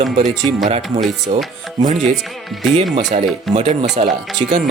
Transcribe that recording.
परंपरेची मराठमोळी चव म्हणजेच DM मसाले, मटन मसाला, चिकन.